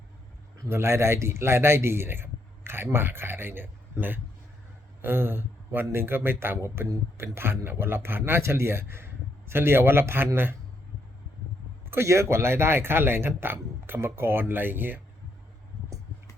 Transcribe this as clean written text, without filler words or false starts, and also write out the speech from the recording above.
รายได้ดีรายได้ดีนะครับ ขายหมากขายอะไรเนี่ยนะ เออ วันหนึ่งก็ไม่ต่ำกว่าเป็นพันอะวันละพันน่าเฉลี่ยวันละพันนะ ก็เยอะกว่ารายได้ค่าแรงขั้นต่ำกรรมกรอะไรอย่างเงี้ย